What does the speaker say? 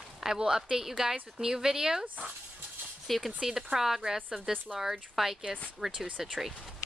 I will update you guys with new videos so you can see the progress of this large Ficus retusa tree.